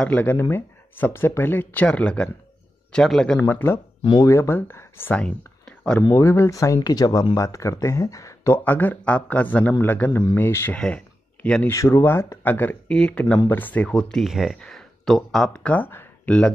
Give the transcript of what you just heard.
लगन में सबसे पहले चर लगन, चर लगन मतलब मूवेबल साइन। और मूवेबल साइन की जब हम बात करते हैं तो अगर आपका जन्म लगन मेष है, यानी शुरुआत अगर 1 नंबर से होती है तो आपका लगन।